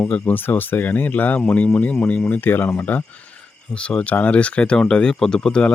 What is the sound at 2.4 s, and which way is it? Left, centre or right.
Speech, left.